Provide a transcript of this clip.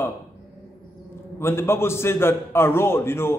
When the Bible says that a rod, you know,